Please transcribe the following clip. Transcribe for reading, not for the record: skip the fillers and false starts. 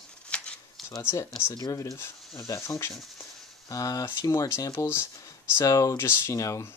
So that's it. That's the derivative of that function. A few more examples. So just, you know,